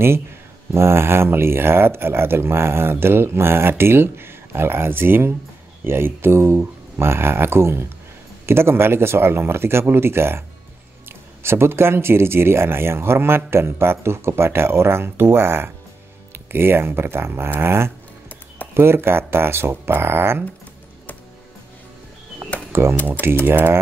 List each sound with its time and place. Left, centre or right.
0.7 s speech: right
22.7 s speech: right